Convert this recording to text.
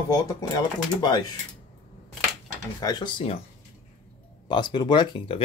Volta com ela por debaixo. Encaixo assim, ó. Passo pelo buraquinho, tá vendo?